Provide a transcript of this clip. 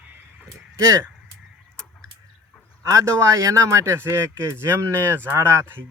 કે આ દવા એના માટે છે કે જેમને ઝાડા થઈ.